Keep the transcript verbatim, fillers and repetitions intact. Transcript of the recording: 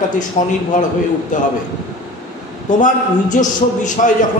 স্বনির্ভর হয়ে উঠতে হবে। তোমার নিজস্ব বিষয় যখন।